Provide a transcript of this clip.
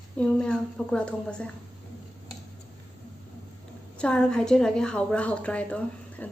ꯌꯦꯡꯉꯨ ꯃꯌꯥꯝ, ꯄꯀꯧꯔꯥ ꯊꯣꯡꯕꯁꯦ꯫ ꯆꯥꯔꯒ ꯍꯥꯏꯖꯔꯛꯑꯒꯦ ꯍꯥꯎꯕ꯭ꯔꯥ ꯍꯥꯎꯇ꯭ꯔꯥ ꯍꯥꯏꯗꯣ꯫